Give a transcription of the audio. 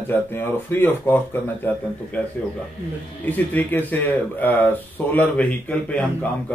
चाहते हैं और free of cost करना चाहते हैं तो कैसे होगा। इसी तरीके से सोलर व्हीकल पे हम काम कर।